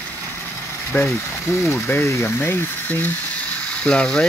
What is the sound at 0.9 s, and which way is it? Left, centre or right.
Speech, left.